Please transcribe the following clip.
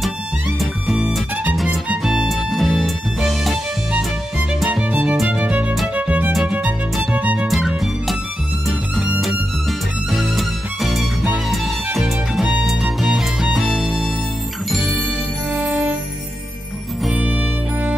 (no speech)